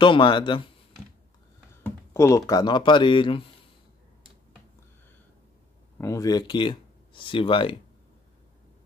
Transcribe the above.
Tomada, colocar no aparelho. Vamos ver aqui se vai.